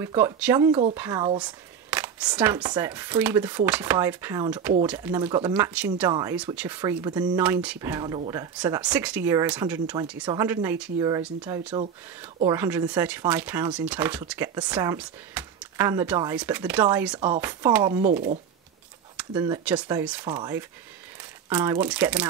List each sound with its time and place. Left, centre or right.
0.0 s speech: centre
18.1 s speech: right
19.1 s speech: centre